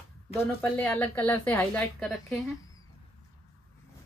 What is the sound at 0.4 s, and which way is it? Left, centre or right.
A woman's voice, centre.